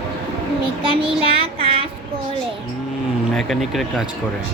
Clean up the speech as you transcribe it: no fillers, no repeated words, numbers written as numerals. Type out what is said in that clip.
মেকানিকরা কাজ করে। মেকানিকরা কাজ করে।